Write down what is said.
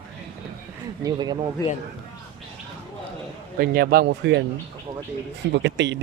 นิวเป็นไงบ้างวะเพื่อน เป็นไงบ้างวะเพื่อน ปกติ ปกติ